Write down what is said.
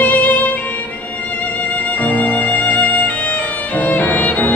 (no speech)